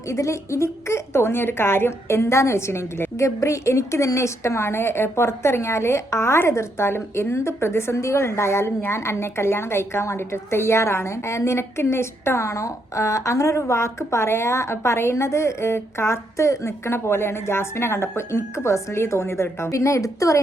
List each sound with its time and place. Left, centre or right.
0.1 s a woman's voice: left